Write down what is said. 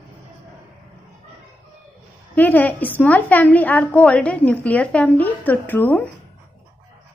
फिर है small family are called nuclear family, तो ट्रू।